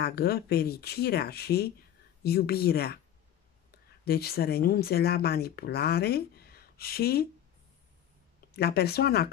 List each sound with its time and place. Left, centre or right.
0.0 s speech: left
4.0 s speech: left
8.5 s speech: left